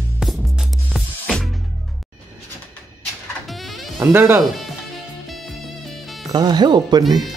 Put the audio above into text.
अंदर डाल। कहाँ है ओपन नहीं?